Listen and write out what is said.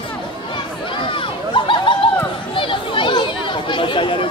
Ça commence à y aller.